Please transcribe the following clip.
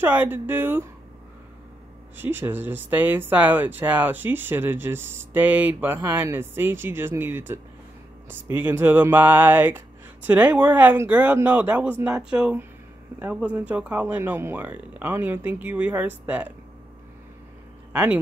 Tried to do. She should have just stayed silent, child. She should have just stayed behind the scenes. She just needed to speak into the mic. Today we're having, girl, no, that wasn't your calling no more. I don't even think you rehearsed that. I didn't even